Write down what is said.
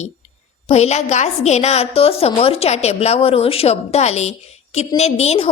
पहिला घास घेणार तो समोरच्या टेबलावरून शब्द आले, "कितने दिन.